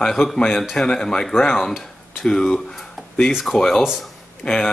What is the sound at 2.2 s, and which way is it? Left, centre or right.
Speech, centre.